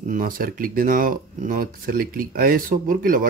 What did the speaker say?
No hacer clic de nada, no hacerle clic a eso porque lo va